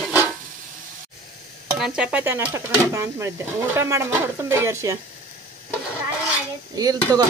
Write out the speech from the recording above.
ನಾನು ಚಪಾತಿ ಅನ್ನ ಅಷ್ಟ ಕಟ್ಕೊಂಡು ಅಂತ ಮಾಡಿದ್ದೆ. ಊಟ ಮಾಡಮ್ಮ, ಹೊಡ್ತುಂಬ ವರ್ಷ. ಇಲ್ಲಿ ತಗೋ.